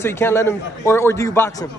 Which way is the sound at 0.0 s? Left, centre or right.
Centre.